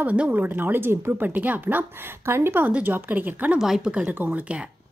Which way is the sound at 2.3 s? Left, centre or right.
Right.